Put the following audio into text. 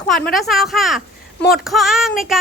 ขวัญมอเตอร์ซาวค่ะ หมดข้ออ้างในการ